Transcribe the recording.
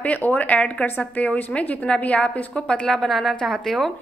पे और ऐड कर सकते हो इसमें, जितना भी आप इसको पतला बनाना चाहते हो।